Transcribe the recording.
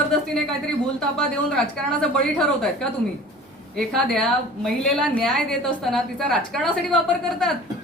जबरदस्तीने काहीतरी भूलतापा देऊन राजकारणाचा बळी ठरवतायत का तुम्ही? एखाद्या महिलेला न्याय देत असताना तिचा राजकारणासाठी वापर करतात.